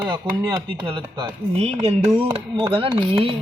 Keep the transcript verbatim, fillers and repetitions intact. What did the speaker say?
এখন নি আতি ঠেলত তাই। নি গেন্দু মগানা নি।